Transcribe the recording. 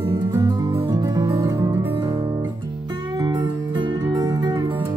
(no speech)